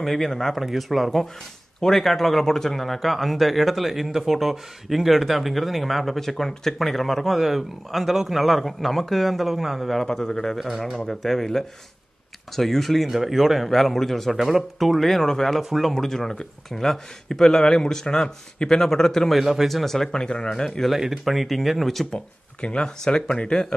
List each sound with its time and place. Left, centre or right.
0.0 s speech: centre
10.6 s speech: centre
15.6 s speech: centre
15.9 s speech: centre
19.4 s speech: centre
19.8 s speech: centre
22.1 s speech: centre